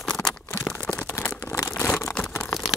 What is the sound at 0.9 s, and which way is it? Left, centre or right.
Crumpling, left.